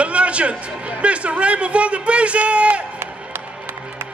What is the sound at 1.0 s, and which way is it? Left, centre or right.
A man's voice, right.